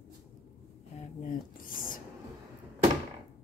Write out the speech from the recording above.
Cabinets.